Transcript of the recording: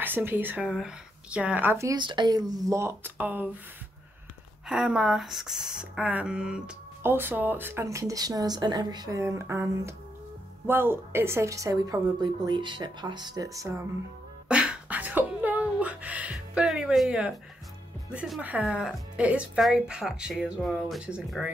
Rest in peace hair. Yeah, I've used a lot of hair masks and all sorts and conditioners and everything, and well, it's safe to say we probably bleached it past its I don't know. But anyway, yeah, this is my hair. It is very patchy as well, which isn't great.